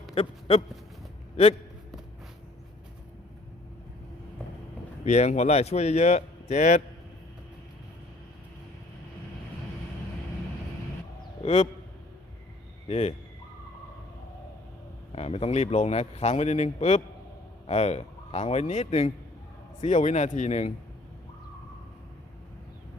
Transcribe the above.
อึบอึบ อีก เหวี่ยงหัวไหล่ช่วยเยอะๆ7อึบ ดี ไม่ต้องรีบลงนะค้างไว้นิดนึงปึ๊บ เออค้างไว้นิดนึง เสี้ยววินาทีหนึ่ง